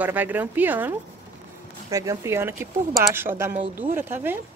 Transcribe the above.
Agora vai grampeando. Vai grampeando aqui por baixo, ó, da moldura, tá vendo?